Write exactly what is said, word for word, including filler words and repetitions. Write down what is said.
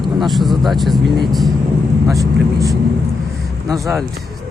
Наша задача — звільнити наше приміщення. На жаль,